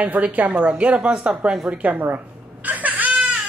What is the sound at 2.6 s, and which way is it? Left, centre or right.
Baby cry, right.